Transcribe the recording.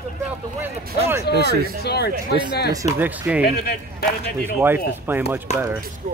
About to win the point. This is Nick's game. His wife is playing much better.